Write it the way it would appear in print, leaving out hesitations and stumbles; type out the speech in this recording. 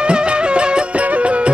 (no speech)